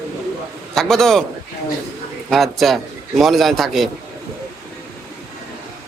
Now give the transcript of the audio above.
থাকবো তো? আচ্ছা, মনে জানি থাকে।